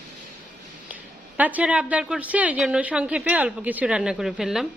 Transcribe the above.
বাচ্চারা আবদার করছে, ওই জন্য সংক্ষেপে অল্প কিছু রান্না করে ফেললাম।